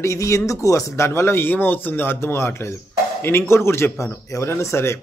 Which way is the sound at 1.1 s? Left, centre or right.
Left.